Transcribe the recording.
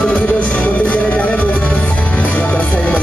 手拍子乗っていただいてありがとうございます。よかったら最後まで。